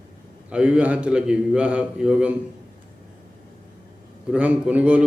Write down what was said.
అవివాహితులకి వివాహ యోగం, గృహం కొనుగోలు.